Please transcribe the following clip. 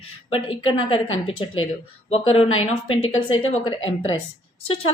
But ఇక్కడ నాకు అది కనిపించట్లేదు. ఒకరు nine of pentacles అయితే ఒకరు ఎంప్రెస్. సో చాలా.